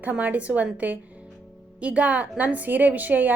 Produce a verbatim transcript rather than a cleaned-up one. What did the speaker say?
ಮಾಡಿಸುವಂತೆ, ಈಗ ನನ್ನ ಸೀರೆ ವಿಷಯ.